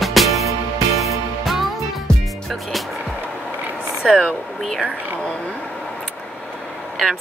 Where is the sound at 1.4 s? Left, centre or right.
Centre.